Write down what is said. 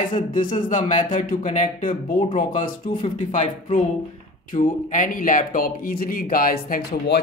This is the method to connect boAt Rockerz 255 Pro to any laptop easily, guys. Thanks for watching.